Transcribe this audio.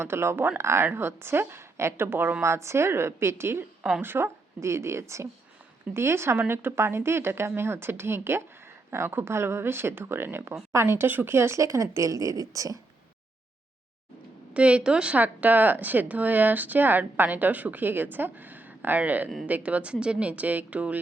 মতো লবণ আর হচ্ছে একটা বড় মাছের পেটির অংশ দিয়ে দিয়েছি। দিয়ে সামান্য একটু পানি দিয়ে এটাকে আমি হচ্ছে ঢেকে খুব ভালোভাবে সেদ্ধ করে নেব। পানিটা শুকিয়ে আসলে এখানে তেল দিয়ে দিচ্ছি। তো এই তো শাকটা সেদ্ধ হয়ে আসছে আর পানিটাও শুকিয়ে গেছে। আর দেখতে পাচ্ছেন যে নিচে একটু।